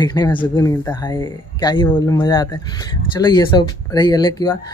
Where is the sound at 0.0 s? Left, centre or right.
Centre.